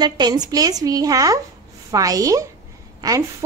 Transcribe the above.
The tens place we have 5 and 4.